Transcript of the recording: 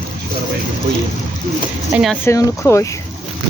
Şu arabayı bir koyayım. Aynen, sen onu koy.